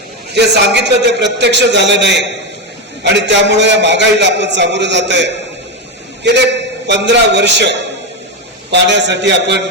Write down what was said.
जे सांगितलं ते प्रत्यक्ष झालं नाही आणि त्यामुळे या महागाईला आपण सामोरे जात आहे. गेले 15 वर्ष पाण्यासाठी आपण.